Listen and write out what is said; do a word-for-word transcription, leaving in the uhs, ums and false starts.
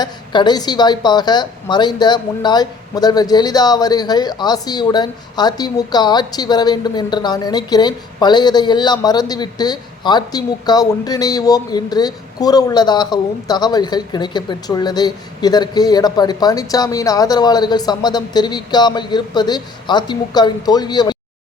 கடைசி வாய்ப்பாக மறைந்த முன்னாள் முதல்வர் ஜெயலலிதா அவர்கள் ஆசியுடன் அதிமுக ஆட்சி பெற வேண்டும் என்று நான் நினைக்கிறேன். பழையதை எல்லாம் மறந்துவிட்டு அதிமுக ஒன்றிணைவோம் என்று கூறவுள்ளதாகவும் தகவல்கள் கிடைக்கப்பெற்றுள்ளது. இதற்கு எடப்பாடி பழனிசாமியின் ஆதரவாளர்கள் சம்மதம் தெரிவிக்காமல் இருப்பது அதிமுகவின் தோல்வியை.